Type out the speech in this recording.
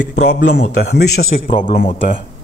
एक प्रॉब्लम होता है, हमेशा से एक प्रॉब्लम होता है।